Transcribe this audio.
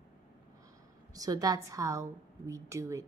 So that's how we do it.